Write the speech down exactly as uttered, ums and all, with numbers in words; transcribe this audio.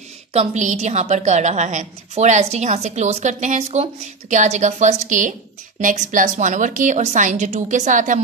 Complete यहाँ पर कर रहा है। Four as it is यहाँ से क्लोज करते हैं इसको, तो क्या आ जाएगा? First k, next plus one over k और साइन जो टू के साथ है।